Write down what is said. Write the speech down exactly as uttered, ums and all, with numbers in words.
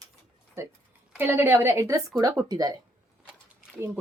ಸರಿ, ಕೆಳಗಡೆ ಅವರ ಅಡ್ರೆಸ್ ಕೂಡ ಕೊಟ್ಟಿದ್ದಾರೆ. ಏನು?